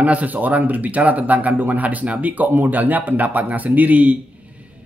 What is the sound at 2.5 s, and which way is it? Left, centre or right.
Speech, right.